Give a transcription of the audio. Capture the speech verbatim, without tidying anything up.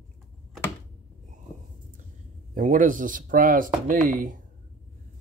And what is a surprise to me,